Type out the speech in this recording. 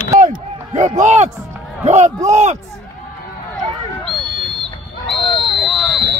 Good blocks! Good blocks!